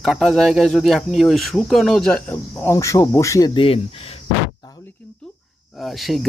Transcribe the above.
কাটা জায়গায় যদি আপনি ওই শুকানো অংশ বসিয়ে দেন, তাহলে কিন্তু সেই